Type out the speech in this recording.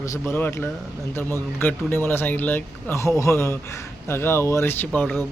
थोडंसं बरं वाटलं. नंतर मग गट्टूने मला सांगितलं, हो काका, ORSची पावडर.